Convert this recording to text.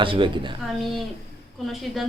আসবে কিনা? আমি কোনো সিদ্ধান্ত।